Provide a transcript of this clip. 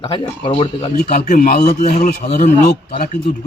দেখা যাক পরবর্তীকালে। কালকে মালদাতে দেখা গেলো সাধারণ লোক তারা কিন্তু।